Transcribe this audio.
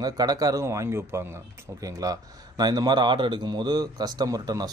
கடைக்காரரும் வாங்கி வைப்பாங்க. ஓகேங்களா? நான் இந்த மாதிரி ஆர்டர் எடுக்கும்போது கஸ்டமர்கிட்ட நான்